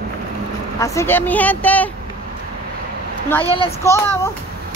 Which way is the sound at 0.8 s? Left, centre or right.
Centre.